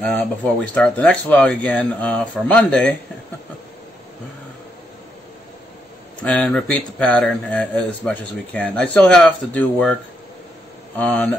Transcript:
Before we start the next vlog again for Monday. And repeat the pattern as much as we can. I still have to do work on